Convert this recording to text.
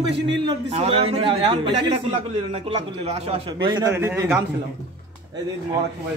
বেশি নীল নদ দিছে। এখন কিটা কিটা কোলা করলি না, কোলা করলি, আসো আসো, গান ছিলাম এই যে মোবারক।